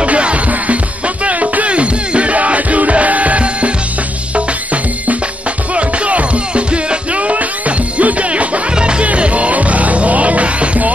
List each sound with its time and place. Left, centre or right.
0.0 s music: right
5.8 s music: right
8.7 s music: right
9.0 s music: right